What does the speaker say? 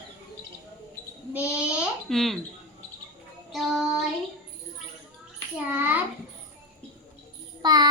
2, 3, 4, 5.